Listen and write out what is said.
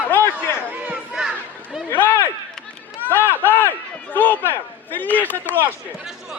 Проще! Грай! Да, дай! Супер! Сильніше трошки!